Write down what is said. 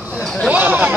Yeah.